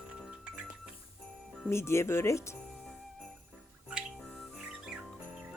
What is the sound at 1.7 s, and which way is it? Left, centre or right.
Speech, left.